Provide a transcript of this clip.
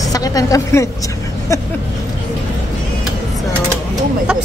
Sakitan kami ng tiyan. So, Oh my God.